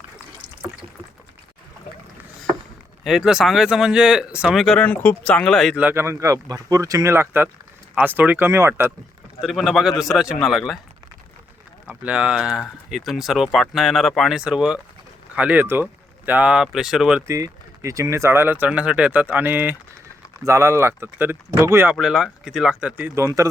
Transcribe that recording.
हे इथलं सांगायचं म्हणजे समीकरण खूप चांगलं आहे इथलं, कारण का भरपूर चिमणी लागतात. आज थोडी कमी वाटतात, तरी पण बघा दुसरा चिमणा लागला आहे. आपल्या इथून सर्व पाटणा येणारं पाणी सर्व खाली येतो, त्या प्रेशरवरती ही चिमणी चढण्यासाठी येतात आणि जालाला लागतात. तरी बघूया आपल्याला किती लागतात ती. दोन तर.